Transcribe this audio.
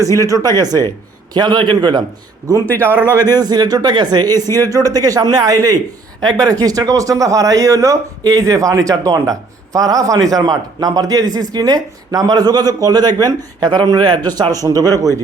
সিলেট রোডটা গেছে, খেয়াল রাখেন কইলাম, গুমতি টাওয়ারের লগে দিয়ে সিলেট রোডটা গেছে। এই সিলেট রোড থেকে সামনে আইলেই একবারে খ্রিস্টান কবরস্থানটা ফারাই হলো এই যে ফার্নিচার দোকানটা, ফারহা furniture mart. Number দিয়ে দিছি স্ক্রিনে, নাম্বারে যোগাযোগ করলে দেখবেন হ্যাঁ তারা আপনার অ্যাড্রেসটা আরও সুন্দর করে কই।